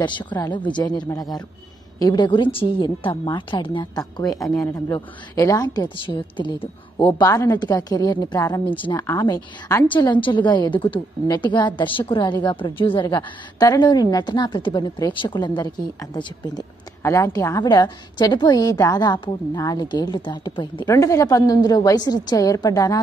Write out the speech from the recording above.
దర్శకురాలు విజయ నిర్మల గారు. ఈవిడ గురించి ఎంత మాట్లాడినా తక్కువే అని అనడంలో ఎలాంటి అతిశయోక్తి లేదు. ఓ బాలనటిగా కెరియర్ని ప్రారంభించిన ఆమె అంచెలంచెలుగా ఎదుగుతూ నటిగా, దర్శకురాలిగా, ప్రొడ్యూసర్గా తనలోని నటనా ప్రతిభను ప్రేక్షకులందరికీ అందజెప్పింది. అలాంటి ఆవిడ చనిపోయి దాదాపు 4 ఏళ్లు దాటిపోయింది. 2019లో వయసు రీత్యా ఏర్పడ్డ